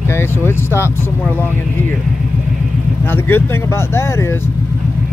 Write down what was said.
Okay, so it stops somewhere along in here. Now the good thing about that is